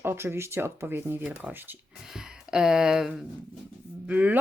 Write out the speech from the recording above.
Oczywiście odpowiedniej wielkości.